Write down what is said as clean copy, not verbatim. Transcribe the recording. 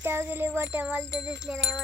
त्या गेली गोट्या, मला तर दिसले नाही.